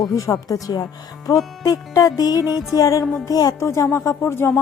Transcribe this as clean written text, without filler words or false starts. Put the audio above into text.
অভিশপ্ত চেয়ার। প্রত্যেকটা দিন এই চেয়ারের মধ্যে এত জামা কাপড় জমা।